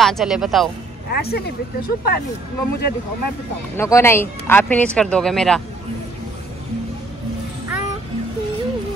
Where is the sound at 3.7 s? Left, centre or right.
Centre.